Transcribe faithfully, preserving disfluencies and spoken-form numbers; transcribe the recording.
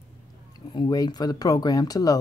Waiting for the program to load.